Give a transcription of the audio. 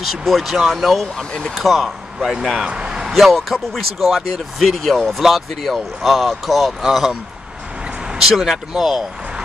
It's your boy John O. I'm in the car right now. Yo, a couple weeks ago I did a video, a vlog video, called Chilling at the Mall.